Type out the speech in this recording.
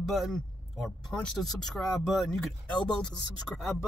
Button or punch the subscribe button. You could elbow the subscribe button.